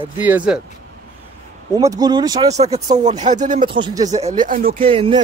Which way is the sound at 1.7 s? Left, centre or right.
Centre.